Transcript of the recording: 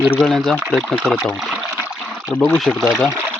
विरघळण्याचा प्रयत्न करत आहोत. तर बघू शकता आता.